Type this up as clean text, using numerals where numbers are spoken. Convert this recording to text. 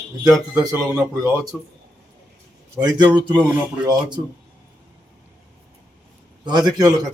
విద్యార్థి దశలో ఉన్నప్పుడు కావచ్చు, వైద్య వృత్తిలో ఉన్నప్పుడు కావచ్చు, రాజకీయాల్లో.